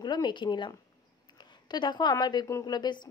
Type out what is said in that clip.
মেখে নিলাম। তো দেখো আমার বেগুনগুলো বেশ